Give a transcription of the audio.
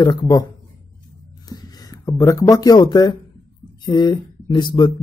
रकबा। अब रकबा क्या होता है? ए निस्बत।